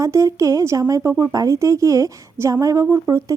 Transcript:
আমাদেরকে জামাইবাবুর বাড়িতে গিয়ে জামাইবাবুর প্রত্যেক।